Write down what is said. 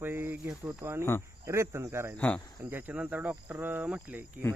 रुपये घेत होतो आणि रेतन करायचं. पण त्याच्यानंतर डॉक्टर म्हटले की.